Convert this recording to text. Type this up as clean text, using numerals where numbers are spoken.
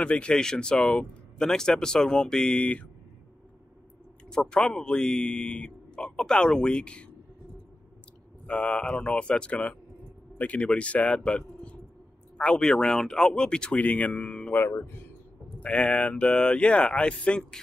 On vacation, so the next episode won't be for probably about a week. I don't know if that's going to make anybody sad, but I'll be around. We'll be tweeting and whatever. And yeah, I think